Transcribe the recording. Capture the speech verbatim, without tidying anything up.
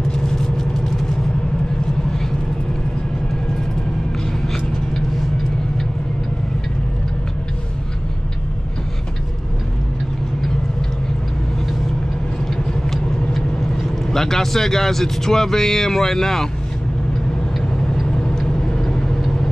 Like I said, guys, it's twelve A M right now.